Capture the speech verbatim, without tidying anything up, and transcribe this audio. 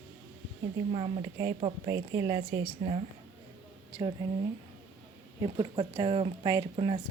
ఇది మామిడికాయ పప్పు అయితే ఇలా చేసిన చూడండి. ఇప్పుడు కొత్తగా పైరు పునస్.